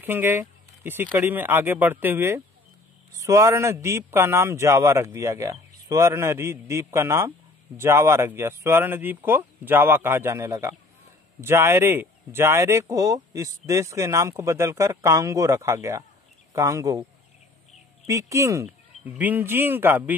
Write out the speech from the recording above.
देखेंगे इसी कड़ी में आगे बढ़ते हुए स्वर्ण द्वीप का नाम जावा रख दिया गया। स्वर्ण द्वीप का नाम जावा रख दिया, स्वर्ण द्वीप को जावा कहा जाने लगा। जायरे को इस देश के नाम को बदलकर कांगो रखा गया, कांगो। पीकिंग, बीजिंग का।